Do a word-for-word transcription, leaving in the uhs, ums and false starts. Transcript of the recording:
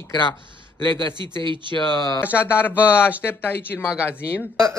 Micra le găsiți aici. Așadar, vă aștept aici în magazin.